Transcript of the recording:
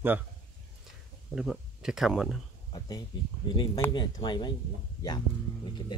ណោះ គេខំអត់? អត់ទេ ពីនេះមិនមែនថ្មីមិនយ៉ាប់នេះគេ។